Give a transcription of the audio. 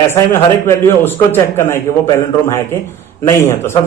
SI में हर एक value है उसको चेक करना है कि वो पैलिंड्रोम है कि नहीं है। तो सब।